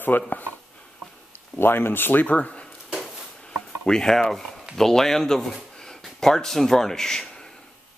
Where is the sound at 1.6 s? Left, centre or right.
Left.